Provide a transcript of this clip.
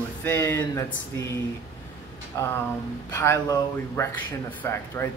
Within, that's the piloerection effect, right?